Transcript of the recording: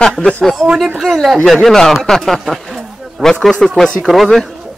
Ohne Brille. Ja, genau. Was kostet Classic Rose?